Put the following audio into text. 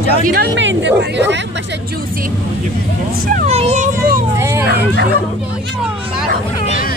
Finalmente dai un bacio a Giusy. Ciao! Vado con i cani.